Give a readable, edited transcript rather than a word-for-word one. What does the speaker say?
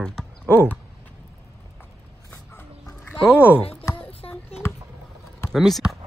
Oh. Oh. Can I do something? Let me see.